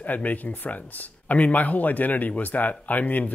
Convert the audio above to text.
At making friends. I mean, my whole identity was that I'm the